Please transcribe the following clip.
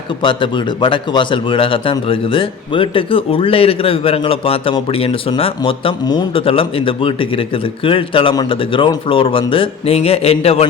பார்த்த வீடு வடக்கு வாசல் வீடாகத்தான் இருக்குது. வீட்டுக்கு உள்ளே இருக்கிற விவரங்களை பார்த்தோம் அப்படின்னு சொன்னால் மொத்தம் 3 தளம் இந்த வீட்டுக்கு இருக்குது. கீழ் தளம்ன்றது கிரவுண்ட் ஃப்ளோர் வந்து நீங்கள் எந்த.